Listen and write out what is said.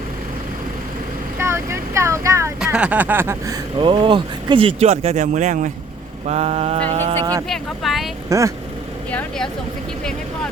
9.99จ้ะ โอ้ก็สิจวดกันแต่มือแรงไหมปา ใส่สคริปต์เพลงเขาไป ฮะ เดี๋ยวส่งสคริปต์เพลงให้พ่อ